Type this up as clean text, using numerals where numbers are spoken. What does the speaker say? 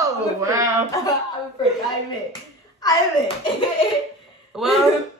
Oh, wow. I'm a freak. I admit. Well,